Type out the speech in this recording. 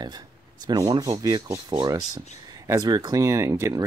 It's been a wonderful vehicle for us. As we were cleaning it and getting